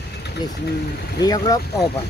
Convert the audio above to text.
This 3 o'clock open.